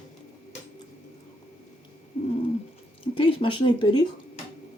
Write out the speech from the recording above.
Який смачний пиріг.